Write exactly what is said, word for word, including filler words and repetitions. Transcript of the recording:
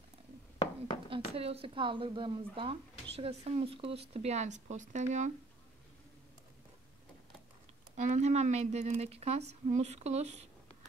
Talusu kaldırdığımızda şurası musculus tibialis posterior. Onun hemen medialindeki kas musculus.